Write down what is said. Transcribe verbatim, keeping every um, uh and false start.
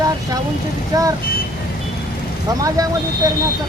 शाहूंचे विचार समाजामध्ये पेरण्याचं.